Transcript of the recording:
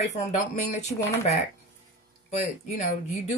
From them don't mean that you want them back. But, you know, you do.